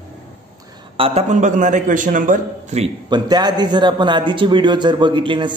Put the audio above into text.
आता आपण बघणार आहे क्वेश्चन नंबर 3. पण त्याआधी जर आपण आधीचे व्हिडिओ जर बघितले नसेल.